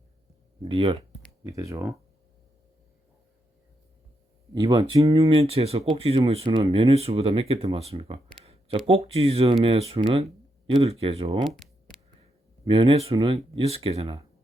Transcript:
리얼이 되죠. 2번 직육면체에서 꼭지점의 수는 면의 수보다 몇 개 더 많습니까? 자, 꼭지점의 수는 8개죠. 면의 수는 6개잖아.